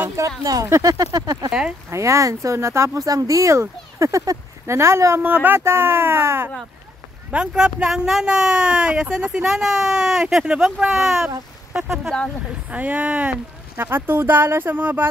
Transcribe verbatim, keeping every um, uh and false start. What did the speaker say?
Bankrupt na. Ayan, so natapos ang deal. Nanalo ang mga bata. Bankrupt. Bankrupt na ang nanay. Asan na si nanay? Na bankrupt. Two dollars. Ayan. Naka two dollars ang mga bata.